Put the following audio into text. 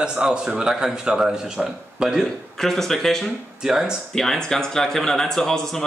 Star Wars Filme, da kann ich mich gerade leider nicht entscheiden. Bei dir? Christmas Vacation. Die 1? Die 1, ganz klar. Kevin allein zu Hause ist Nummer